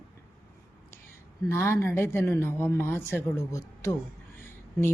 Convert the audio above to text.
ನಾ ನಡೆದೆನು ನವಮಾಸಗಳು ಹೊತ್ತು.